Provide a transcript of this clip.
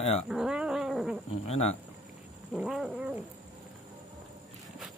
Ya. Enak.